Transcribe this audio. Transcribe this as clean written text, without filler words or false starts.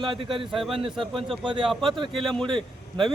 जिल्हाधिकारी साहेबांनी सरपंच पद हे अपात्र केल्यामुळे नवीन.